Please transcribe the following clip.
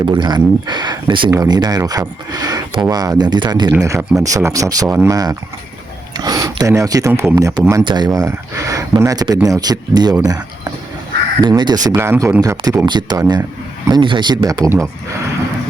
บริหารในสิ่งเหล่านี้ได้หรอกครับ เพราะว่าอย่างที่ท่านเห็นเลยครับ มันสลับซับซ้อนมาก แต่แนวคิดของผมเนี่ยผมมั่นใจว่า มันน่าจะเป็นแนวคิดเดียวนะ1 ใน 70 ล้านคนครับที่ผมคิดตอนเนี้ยไม่มีใครคิดแบบผมหรอก